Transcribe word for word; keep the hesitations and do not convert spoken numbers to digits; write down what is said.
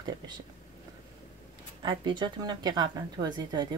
بشه. ادویجاتمون هم که قبلا توضیح داده.